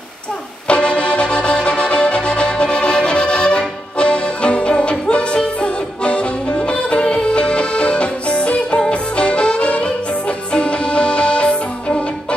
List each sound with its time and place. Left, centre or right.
0.7 s music: left